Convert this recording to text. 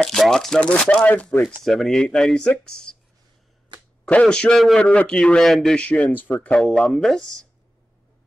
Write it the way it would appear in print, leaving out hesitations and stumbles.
Box number 5, break 78-96. Kole Sherwood rookie renditions for Columbus.